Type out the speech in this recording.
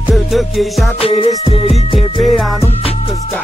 Գտը գեշա տերեսների թե բերանում դու կզգաս։